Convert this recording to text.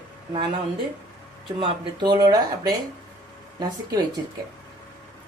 நானாக வந்து சும்மா அப்படி தோலோட அப்படியே நசுக்கி வச்சுருக்கேன்.